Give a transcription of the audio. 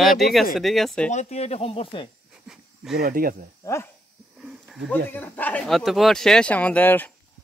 হ্যাঁ ঠিক আছে, ঠিক আছে। তোমাদের থেকে এটা কম পড়ছে। ঠিক আছে। অতঃপর শেষ আমাদের।